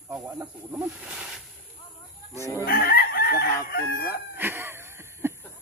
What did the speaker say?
Oh, wala na, sugod naman. May gahapon ra.